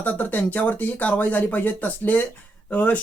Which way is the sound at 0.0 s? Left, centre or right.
Left.